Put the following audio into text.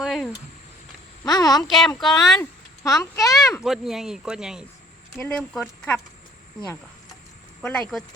ย มาหอมแก้มก่อน หอมแก้ม กดอิหยังอีก กดหยังอีก อย่าลืมกดครับ อิหยังก่อน กดไลค์กด